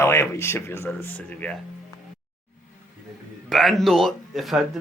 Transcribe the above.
Havaya mı iş yapıyoruz anasını satayım ya? Yine bir Ben de o efendim.